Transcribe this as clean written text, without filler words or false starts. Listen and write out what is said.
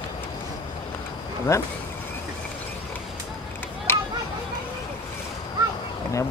Tá vendo?